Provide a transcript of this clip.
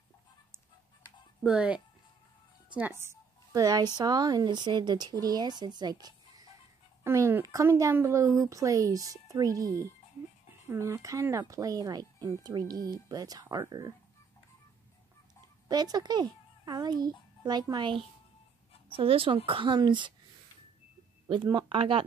But it's not. But I saw and it said the 2DS. It's like, I mean, comment down below who plays 3D. I mean, I kind of play like in 3D, but it's harder. But it's okay. I like my. So this one comes with, I got.